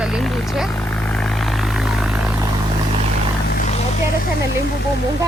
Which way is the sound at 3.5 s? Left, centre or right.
Left.